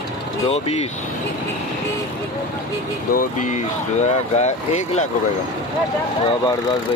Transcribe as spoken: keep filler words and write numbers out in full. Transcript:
दो बीस, दो बीस गाय एक लाख रुपए का। ज़बरदस्त।